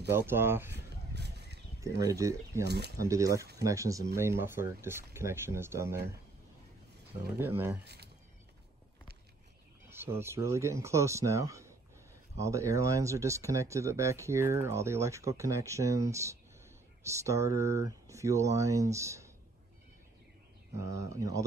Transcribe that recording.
Belt off, getting ready to undo the electrical connections. The main muffler disconnection is done there. So we're getting there. So it's really getting close now. All the airlines are disconnected back here, all the electrical connections, starter, fuel lines, all the